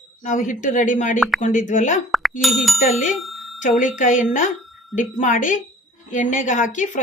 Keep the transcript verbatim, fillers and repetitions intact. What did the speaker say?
ನಾವು ಹಿಟ್ಟು ರೆಡಿ ಮಾಡಿ ಇಟ್ಕೊಂಡಿದ್ವಲ್ಲ, ಈ ಹಿಟ್ಟಲ್ಲಿ ಚೌಳಿಕಾಯಿಯನ್ನು ಡಿಪ್ ಮಾಡಿ ಎಣ್ಣೆಗೆ ಹಾಕಿ ಫ್ರೈ.